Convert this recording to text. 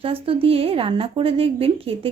আস্ত দিয়ে রান্না করে দেখবেন খেতে।